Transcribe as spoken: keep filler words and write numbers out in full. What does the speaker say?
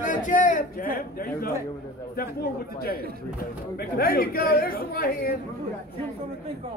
That jab. Jab. There you go. Step forward with the jab. Make There you go. There's the right hand.